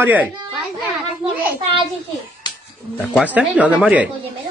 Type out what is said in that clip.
Marielle? Quase nada, Tá quase terminando, né, Marielle?